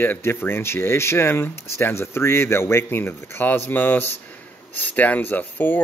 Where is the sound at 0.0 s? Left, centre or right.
Left.